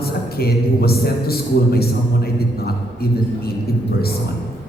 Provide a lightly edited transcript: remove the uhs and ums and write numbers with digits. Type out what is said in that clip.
A kid who was sent to school by someone I did not even meet in person.